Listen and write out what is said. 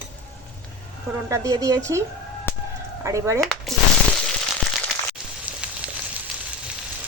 ফোড়নটা দিয়ে দিয়েছি। আর এবারে।